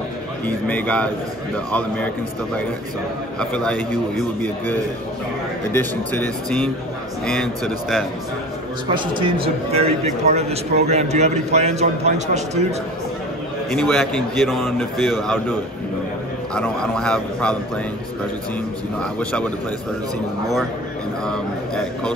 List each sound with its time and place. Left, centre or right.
0.5 s a man's voice: centre
3.3 s a man's voice: centre
5.7 s a man's voice: centre
8.9 s a man's voice: centre
13.7 s a man's voice: centre
16.5 s a man's voice: centre
19.1 s a man's voice: centre
21.3 s a man's voice: centre